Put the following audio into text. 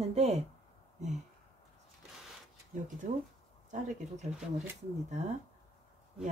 했는데, 네, 여기도 자르기로 결정을 했습니다. 이